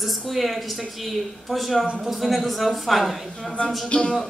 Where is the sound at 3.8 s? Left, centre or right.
Left.